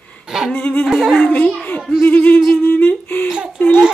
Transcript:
Nee.